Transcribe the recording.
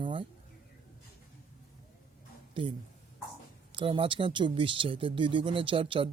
9 3। তাহলে মাঝখানে 24 চাই, তো 2 দুগুণে 4, 4।